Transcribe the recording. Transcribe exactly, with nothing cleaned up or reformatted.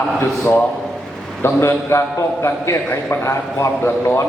ามจุดสอง ดำเนินการป้องกันแก้ไขปัญหาความเดือดร้อน